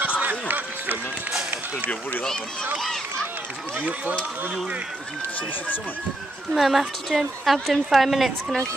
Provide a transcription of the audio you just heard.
Still not. That's going to be a worry, that one. Is he up for renewal? Is he finish it summer? Mum, I've done 5 minutes. Can I